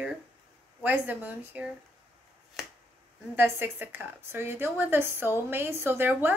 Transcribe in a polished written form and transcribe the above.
Why is the moon here? The Six of Cups. So you're dealing with a soulmate. So there